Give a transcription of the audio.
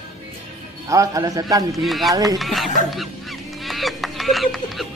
Awas ada setan di pinggir kali.